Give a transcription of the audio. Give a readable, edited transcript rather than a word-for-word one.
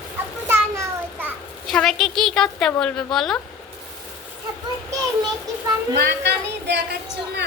সবাইকে কি করতে বলবে বলো? মা কালী দেখাচ্ছ না।